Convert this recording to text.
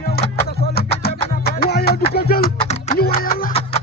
Waaye du ko jël ñu wayal la.